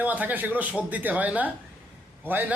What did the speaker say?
নেওয়া থাকে সেগুলো শোধ দিতে হয় না।